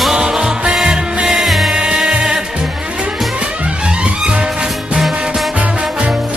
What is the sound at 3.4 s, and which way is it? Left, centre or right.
Music, right.